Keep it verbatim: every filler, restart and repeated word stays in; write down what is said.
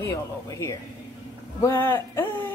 He all over here. But uh,